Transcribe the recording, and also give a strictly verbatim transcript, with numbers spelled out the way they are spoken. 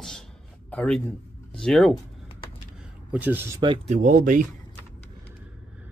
Are reading zero, which I suspect they will be.